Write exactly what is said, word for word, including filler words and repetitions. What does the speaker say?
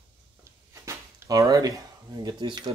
Alrighty, I'm gonna get these fitted.